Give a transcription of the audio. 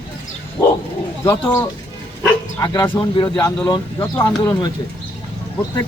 যত আগ্রাসন বিরোধী আন্দোলন, যত আন্দোলন হয়েছে, প্রত্যেক।